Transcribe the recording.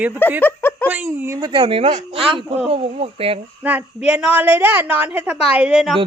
ติด ไม่ มาเจ้านี่เนาะ เอ้ย พูดว่าบกม่วงแตง นั่น เบียร์นอนเลยเด้อ นอนให้สบายเลยเนาะ